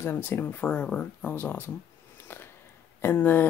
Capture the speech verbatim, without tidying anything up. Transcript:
I haven't seen him in forever. That was awesome. And then.